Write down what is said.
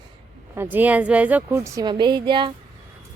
જીયાસભાઈ જો ખુરશીમાં બેસી ગયા.